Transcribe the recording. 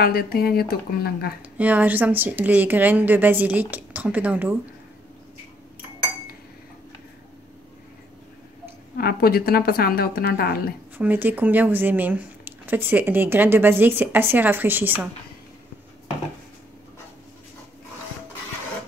डाल देते हैं ये तुक मलंगा। Et on rajoute les graines de basilic trempées dans l'eau. आपको जितना पसंद है उतना डाल लें। Vous mettez combien vous aimez. En fait, les graines de basilic, c'est assez rafraîchissant.